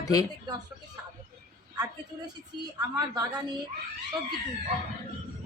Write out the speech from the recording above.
দর্শকের স্বাগত। আজকে চলে এসেছি আমার বাগানে সবজি তুলতে।